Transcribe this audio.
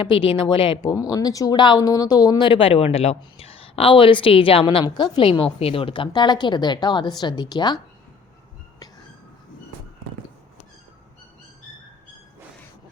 പിരിയുന്ന പോലെ ആയിപ്പോവും. ഒന്ന് ചൂടാവുന്നു എന്ന് തോന്നുന്നൊരു പരുവമുണ്ടല്ലോ, ആ ഒരു സ്റ്റേജ് ആകുമ്പോൾ നമുക്ക് ഫ്ലെയിം ഓഫ് ചെയ്ത് കൊടുക്കാം. തിളയ്ക്കരുത് കേട്ടോ, അത് ശ്രദ്ധിക്കുക.